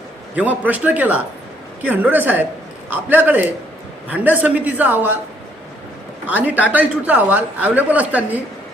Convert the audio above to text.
जेव्हा प्रश्न केला की हंडोरे साहेब, आपल्याकडे भांडे समितीचा अहवाल आणि टाटा इन्स्टिट्यूटचा अहवाल अवेलेबल असताना.